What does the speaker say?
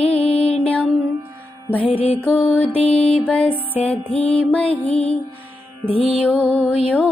भर्गो देवस्य धीमहि धियो यो।